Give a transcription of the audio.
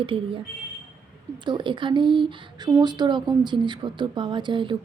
Area. তো এখানেই সমস্ত রকম জিনিসপত্র পাওয়া যায়।